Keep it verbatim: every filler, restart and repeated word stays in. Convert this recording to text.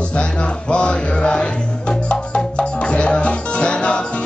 Stand up for your right. Get up, stand up.